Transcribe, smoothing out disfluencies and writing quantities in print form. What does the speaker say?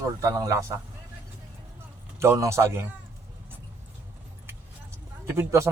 Resulta ng lasa. Daon ng saging. Tipid pa sa